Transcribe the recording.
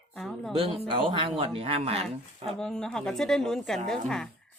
เอาลอง เบิ่งเอาห้างวดนี่ห้าหมาน ถ้าเบิ่งเนาะเราก็จะได้ลุ้นกันเด้อค่ะ